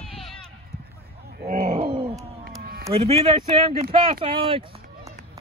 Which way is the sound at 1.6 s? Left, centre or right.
Right.